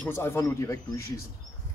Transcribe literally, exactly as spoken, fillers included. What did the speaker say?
Ich muss einfach nur direkt durchschießen.